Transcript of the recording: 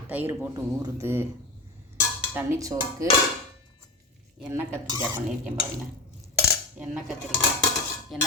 தயிர் போட்டு ஊறுது. தண்ணி சோறுக்கு எண்ணெய் கத்திரிக்காய் பண்ணியிருக்கேன் பாருங்கள். எண்ணெய் கத்திரிக்காய். எண்ணெய்.